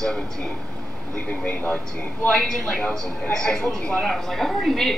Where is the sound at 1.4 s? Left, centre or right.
Left.